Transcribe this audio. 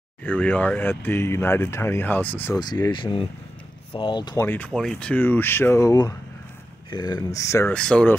Here we are at the United Tiny House Association Fall 2022 show in Sarasota,